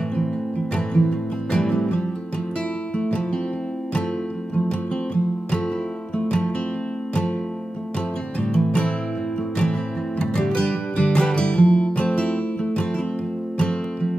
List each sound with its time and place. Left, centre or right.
0.7 s music: left
4.6 s music: left
8.5 s music: centre